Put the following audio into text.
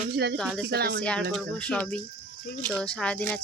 তোমাদের সাথে শেয়ার করব সবই। তো সারাদিন।